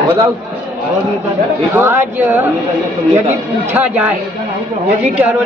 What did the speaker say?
आज यदि पूछा जाए, यदि।